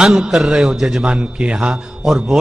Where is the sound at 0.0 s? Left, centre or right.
Centre.